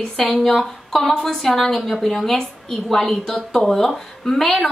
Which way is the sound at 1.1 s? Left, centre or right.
Centre.